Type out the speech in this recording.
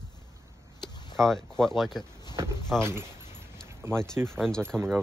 I quite like it. My two friends are coming over.